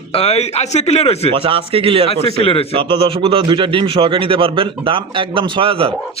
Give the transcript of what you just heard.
এই আজকে ক্লিয়ার হয়েছে। আচ্ছা, আজকে ক্লিয়ার। আজকে clear হয়েছে। আপনার দর্শক বন্ধুরা দুইটা ডিম সহকারে নিতে পারবেন, দাম একদম 6000।